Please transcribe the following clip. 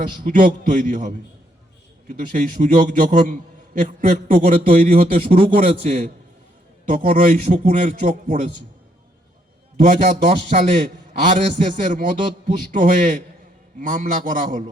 সুযোগ তৈরি হবে। কিন্তু সেই সুযোগ যখন একটু একটু করে তৈরি হতে শুরু করেছে, তখন ওই শকুনের চোখ পড়েছে। 2010 সালে আরএসএস এর মদত পুষ্ট হয়ে মামলা করা হলো।